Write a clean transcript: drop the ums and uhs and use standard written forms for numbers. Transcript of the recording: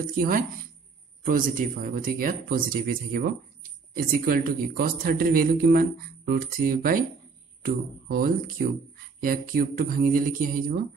কি হয়? পজিটিভ হয়, গতিকে ইয়াত পজিটিভেই থাকিব। Is equal to কি? কছ 30ৰ ভেলু কিমান? √3 by 2 whole cube. ইয়াক কিউবটো ভাঙি দিলে কি আহি যাব?